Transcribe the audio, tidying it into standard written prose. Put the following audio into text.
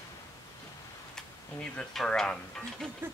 He needs it for.